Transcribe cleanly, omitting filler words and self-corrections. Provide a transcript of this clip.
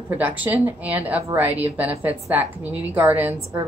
Production and a variety of benefits that community gardens,